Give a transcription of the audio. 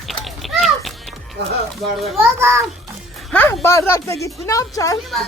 Aha bardak. Ha, bardak da gitti. Ne yapacaksın?